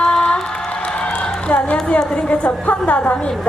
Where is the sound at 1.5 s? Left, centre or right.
Left.